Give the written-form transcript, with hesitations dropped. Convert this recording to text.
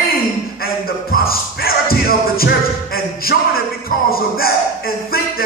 And the prosperity of the church and join it because of that and think that.